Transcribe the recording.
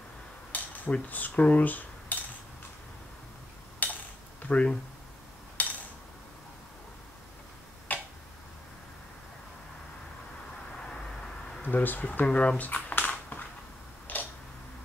With screws, 3. There is 15 grams.